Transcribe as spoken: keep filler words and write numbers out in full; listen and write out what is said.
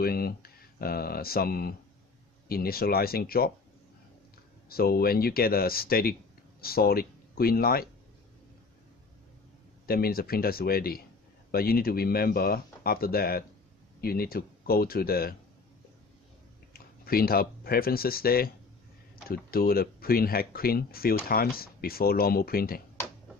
Doing uh, some initializing job. So when you get a steady solid green light, that means the printer is ready. But you need to remember after that, you need to go to the printer preferences there to do the print head clean few times before normal printing.